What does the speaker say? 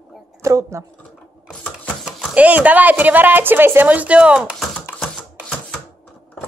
Трудно. Эй, давай, переворачивайся, мы ждем.